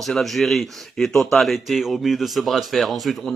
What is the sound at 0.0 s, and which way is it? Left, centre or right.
Speech, centre.